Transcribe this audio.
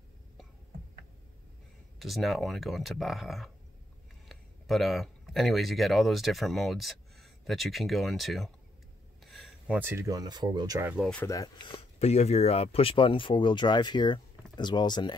Does not want to go into Baja. But anyways, you get all those different modes that you can go into. Wants you to go into four-wheel drive low for that. But you have your push button four-wheel drive here, as well as an